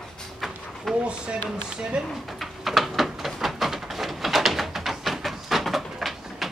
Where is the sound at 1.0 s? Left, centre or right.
Right.